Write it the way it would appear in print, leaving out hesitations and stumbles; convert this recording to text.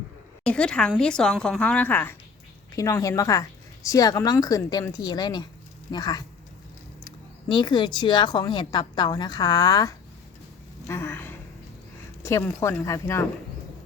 นี่คือถังที่สองของเขานะคะ พี่น้องเห็นปะค่ะ เชื้อกำลังขึ้นเต็มที่เลยเนี่ยค่ะ นี่คือเชื้อของเห็ดตับเต่านะคะ เข้มข้นค่ะพี่น้อง